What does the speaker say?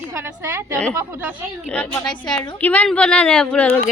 আছে, তেওঁলোকক সোধকচোন কিমান বনাইছে আৰু। কিমান বনালে আপোনালোকে?